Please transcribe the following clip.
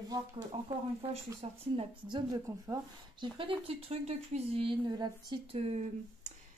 Voir que encore une fois je suis sortie de ma petite zone de confort. J'ai pris des petits trucs de cuisine, la petite.